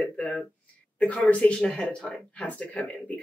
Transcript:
The conversation ahead of time has to come in.